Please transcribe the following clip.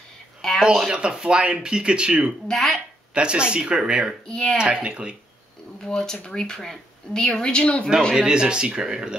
Ash. Oh, I got the flying Pikachu. That's a secret rare. Yeah. Technically. Well, it's a reprint. The original version. No, it is a secret rare, though.